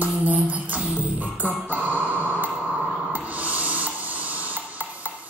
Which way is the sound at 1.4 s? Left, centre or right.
Right.